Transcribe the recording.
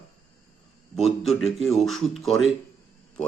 বৈদ্য ডেকে ওষুধ করে।